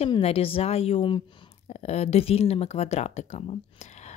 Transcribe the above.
Нарізаю довільними квадратиками.